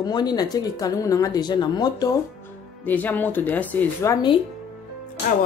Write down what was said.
Omoni, natiaki kalungu na nga déjà na moto, déjà moto deja se ezwami awa.